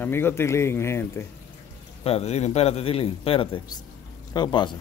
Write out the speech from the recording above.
Amigo Tilín, gente. Espérate, Tilín, espérate, Tilín, espérate. ¿Qué pasa?